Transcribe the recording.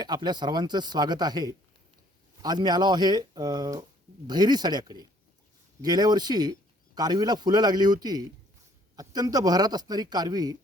आपल्या सर्वांचं स्वागत आहे. आज मी आलो आहे भैरी सड्याकडे. गेल्या वर्षी कारवीला फुलं लागली होती. अत्यंत बहरात असणारी कारवी.